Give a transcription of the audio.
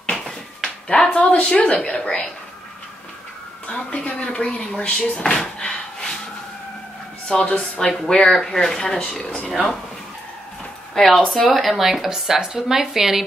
That's all the shoes I'm gonna bring. I don't think I'm gonna bring any more shoes than that. So I'll just like wear a pair of tennis shoes, you know? I also am like obsessed with my fanny